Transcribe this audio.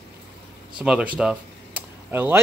Some other stuff. I like.